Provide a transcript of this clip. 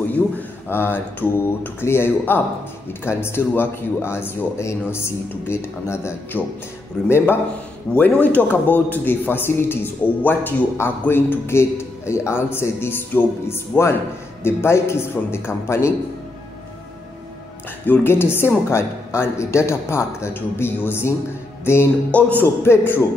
You to clear you up, it can still work you as your NOC to get another job. Remember, when we talk about the facilities or what you are going to get outside this job is one, the bike is from the company. You'll get a SIM card and a data pack that you'll be using. Then also petrol.